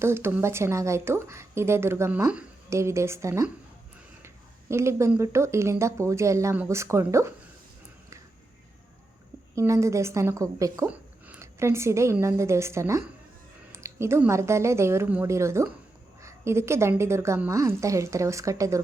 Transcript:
ತುಂಬ ಚೆನ್ನಾಗಾಯಿತು. ಇದೇ ದುರ್ಗಮ್ಮ ದೇವಿ ದೇವಸ್ಥಾನ. ಇಲ್ಲಿಗೆ ಬಂದ್ಬಿಟ್ಟು ಇಲ್ಲಿಂದ ಪೂಜೆ ಎಲ್ಲ ಮುಗಿಸ್ಕೊಂಡು ಇನ್ನೊಂದು ದೇವಸ್ಥಾನಕ್ಕೆ ಹೋಗಬೇಕು ಫ್ರೆಂಡ್ಸ್. ಇದೆ ಇನ್ನೊಂದು ದೇವಸ್ಥಾನ. ಇದು ಮರದಲ್ಲೇ ದೇವರು ಮೂಡಿರೋದು. ಇದಕ್ಕೆ ದಂಡಿ ದುರ್ಗಮ್ಮ ಅಂತ ಹೇಳ್ತಾರೆ, ಹೊಸಕಟ್ಟೆ.